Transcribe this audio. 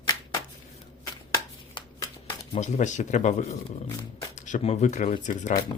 Можливо, ще треба, щоб ми викрили цих зрадників.